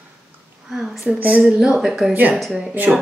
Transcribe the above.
Wow, so there's a lot that goes into it. Yeah. Sure.